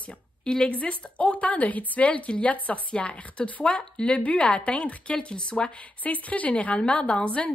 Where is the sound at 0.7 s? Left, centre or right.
Left.